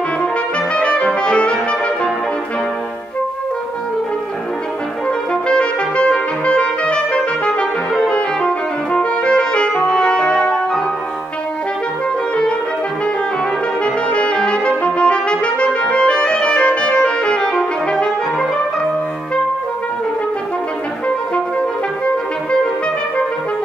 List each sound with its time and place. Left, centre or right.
0.7 s brass instrument: left
5.3 s clarinet: centre
7.9 s music: centre
13.8 s brass instrument: left
21.5 s music: left